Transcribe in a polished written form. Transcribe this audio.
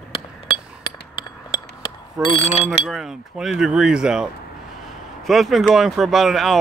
Frozen on the ground, 20 degrees out. So it's been going for about an hour.